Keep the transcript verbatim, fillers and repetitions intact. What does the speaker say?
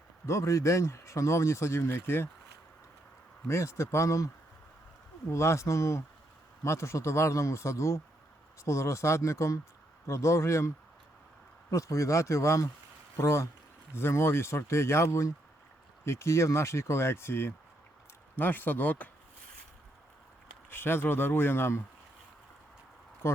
Добрий день, шановні садівники. Ми з Степаном у власному маточно-товарному саду з плодорозсадником продовжуємо розповідати вам про зимові сорти яблунь, які є в нашій колекції. Наш садок щедро дарує нам.